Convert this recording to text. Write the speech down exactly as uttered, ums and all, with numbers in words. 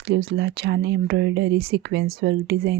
स्लीव्सला छान embroidery, sequence work design.